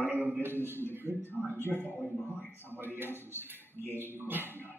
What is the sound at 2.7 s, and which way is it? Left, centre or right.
A man's voice, right.